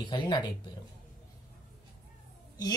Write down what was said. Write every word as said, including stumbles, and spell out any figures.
நடைபெறும்.